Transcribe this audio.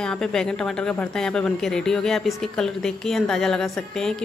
यहाँ पे बैंगन टमाटर का भरता यहाँ पे बनके रेडी हो गया। आप इसके कलर देख के ही अंदाज़ा लगा सकते हैं कि।